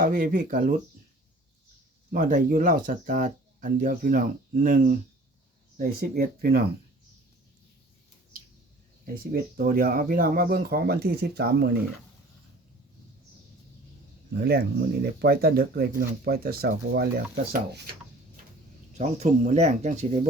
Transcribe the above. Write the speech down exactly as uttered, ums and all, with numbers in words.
วีพี่กะลุด มาได้อยู่เล่าสตาร์อันเดียวพี่น้องหนึ่ง ได้สิบเอ็ดพี่น้อง ได้สิบเอ็ดตัวเดียวเอาพี่น้องมาเบิ่งของวันที่สิบสามมื้อนี้ มื้อแรงมื้อนี้ได้ปล่อยตะดึกเลยพี่น้องปล่อยตะเสาเพราะว่าแล้วตะเสา สองทุ่มมื้อแรงจังสิได้